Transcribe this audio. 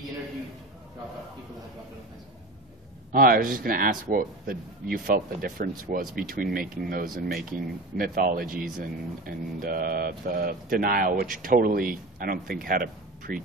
Interviewed dropout people that had dropped out of high school. Oh, I was just going to ask what you felt the difference was between making those and making Mythologies and the Denial, which totally, I don't think had a